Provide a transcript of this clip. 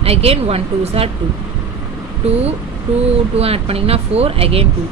Again 1 2s are 2, 2 2 2 add பண்ணிங்கன்னா 4, again 2.